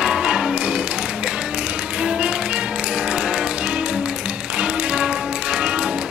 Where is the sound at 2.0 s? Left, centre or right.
Centre.